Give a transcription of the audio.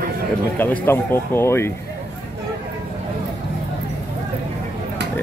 El mercado está un poco hoy.